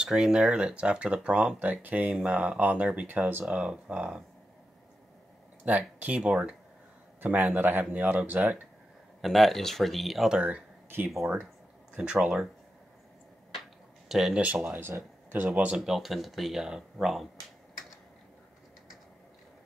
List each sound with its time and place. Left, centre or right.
0.0 s speech: centre
5.7 s speech: centre
9.2 s speech: centre
11.9 s speech: centre
14.0 s speech: centre
14.4 s speech: centre
15.8 s speech: centre